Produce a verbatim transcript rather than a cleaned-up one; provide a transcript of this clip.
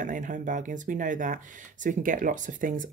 They, in Home Bargains? We know that. So we can get lots of things.